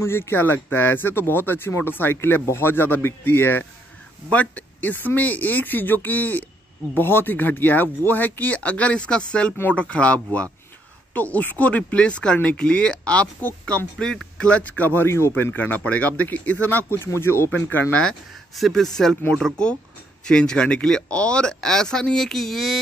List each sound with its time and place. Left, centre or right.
0.0 s speech: left
15.0 s speech: left
17.0 s speech: left
18.5 s speech: centre